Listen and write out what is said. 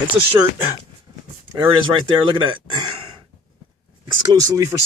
It's a shirt. There it is right there. Look at that. Exclusively for